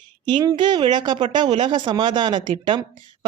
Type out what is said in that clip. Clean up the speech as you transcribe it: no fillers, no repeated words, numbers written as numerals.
இங்கு விளக்கப்பட்ட உலக சமாதான திட்டம்.